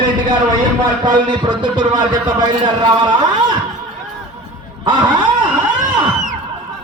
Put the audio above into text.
రెడ్డి గారు YMR colony Proddatur వారి జత బయలుదేరి రావాలా? ఆహా!